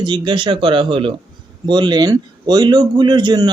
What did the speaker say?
জিজ্ঞাসা করা হলো। বললেন, ওই লোকগুলোর জন্য।